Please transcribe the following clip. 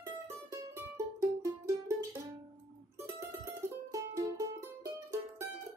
(no speech)